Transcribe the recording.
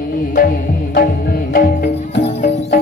(no speech)